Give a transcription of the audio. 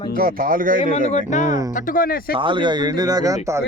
ఇంకా తాలుగా ఏ మందు కొట్టినా తట్టుకునే శక్తి తాలుగా ఎండినా కానీ తాలుగా.